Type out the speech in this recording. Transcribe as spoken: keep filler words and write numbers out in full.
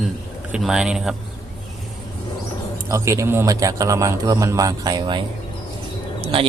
ขึ้นไม้นี่นะครับ เอาเกล็ดอีมูมาจากกระมังที่ว่ามันวางไข่ไว้ น่าจะ